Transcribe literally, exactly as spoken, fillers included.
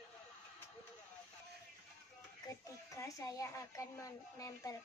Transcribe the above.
Ketika saya akan menempelkan.